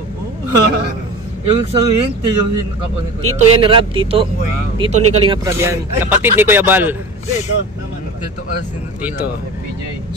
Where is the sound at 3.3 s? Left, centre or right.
Centre.